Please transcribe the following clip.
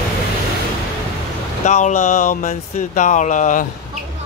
到了，我们是到了。